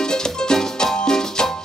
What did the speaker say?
(no speech)